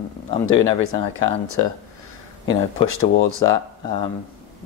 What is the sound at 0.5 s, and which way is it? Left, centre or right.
Speech, right.